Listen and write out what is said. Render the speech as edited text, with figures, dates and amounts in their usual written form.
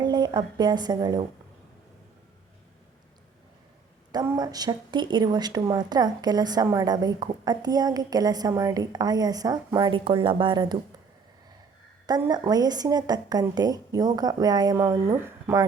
ಒಳ್ಳೆಯ ಅಭ್ಯಾಸಗಳು. ತಮ್ಮ ಶಕ್ತಿ ಇರುವಷ್ಟು ಮಾತ್ರ ಕೆಲಸ ಮಾಡಬೇಕು. ಅತಿಯಾಗಿ ಕೆಲಸ ಮಾಡಿ ಆಯಾಸ ಮಾಡಿಕೊಳ್ಳಬಾರದು. ತನ್ನ ವಯಸ್ಸಿನ ತಕ್ಕಂತೆ ಯೋಗ ವ್ಯಾಯಾಮವನ್ನು.